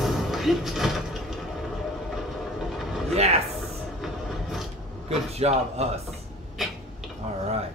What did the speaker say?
Yes! Good job, us. All right.